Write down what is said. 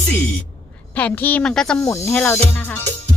แผนที่มันก็จะหมุนให้เราด้วยนะคะ